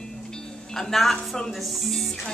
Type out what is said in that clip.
I'm not from this country.